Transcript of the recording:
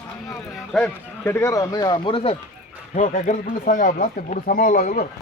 साहेब खेटकर म्हणजे मोरे साहेब, हो, काय गरज पडली सांगा आपला, ते पुढे सांभाळावं लागेल बरं.